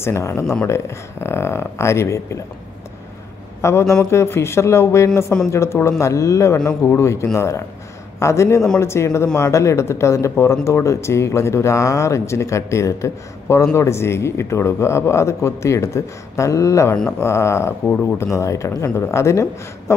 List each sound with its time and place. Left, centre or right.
0.0 s speech: left
3.6 s speech: left